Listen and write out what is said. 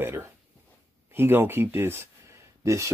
Better. He gonna keep this.